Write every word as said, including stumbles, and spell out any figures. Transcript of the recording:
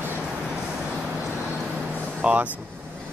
Awesome.